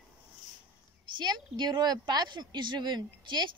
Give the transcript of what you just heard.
Всем героям, павшим и живым, честь.